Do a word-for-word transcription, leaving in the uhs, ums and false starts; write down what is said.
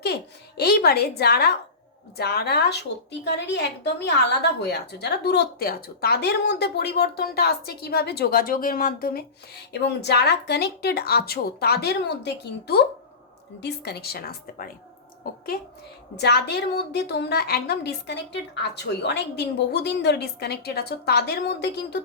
ওকে, এইবারে যারা যারা সত্যিকারেরই একদমই আলাদা হয়ে আছো, যারা দূরত্বে আছো, তাদের মধ্যে পরিবর্তনটা আসছে কিভাবে? যোগাযোগের মাধ্যমে। এবং যারা কানেক্টেড আছো তাদের মধ্যে কিন্তু ডিসকানেকশন আসতে পারে। ওকে, যাদের মধ্যে তোমরা একদম ডিসকানেক্টেড আছোই, অনেক দিন বহুদিন ধরে ডিসকানেক্টেড আছো, তাদের মধ্যে কিন্তু।